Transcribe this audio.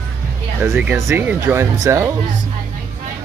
As you can see, enjoying themselves.